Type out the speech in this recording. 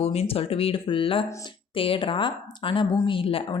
பூமின்னு சொல்லிட்டு வீடு ஃபுல்லாக தேடுறா. ஆனால் பூமி இல்லை.